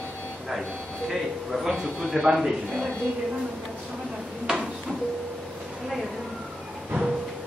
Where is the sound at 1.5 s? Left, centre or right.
Centre.